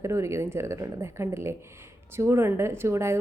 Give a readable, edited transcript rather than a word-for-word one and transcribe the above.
ഉരുകിയതും ചേർത്തിട്ടുണ്ട്. കണ്ടില്ലേ, ചൂടുണ്ട്. ചൂടായത്.